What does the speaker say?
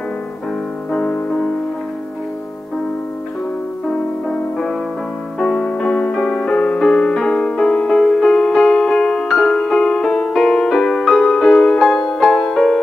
(no speech)